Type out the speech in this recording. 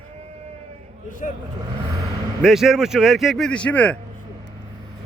5'er buçuk. Erkek mi dişi mi?